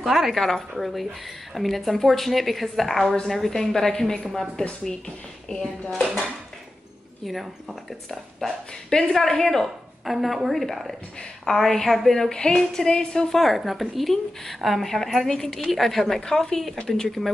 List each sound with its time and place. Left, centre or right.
0.0 s a woman's voice: centre
5.6 s a woman's voice: centre
7.2 s a woman's voice: centre
8.4 s a woman's voice: centre
10.0 s a woman's voice: centre
12.4 s a woman's voice: centre
13.4 s a woman's voice: centre